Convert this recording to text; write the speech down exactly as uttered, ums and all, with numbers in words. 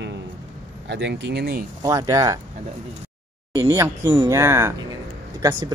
Hmm. Ada yang king ini. Oh, ada. Ada nih. Ini yang kingnya. King ini. Dikasih.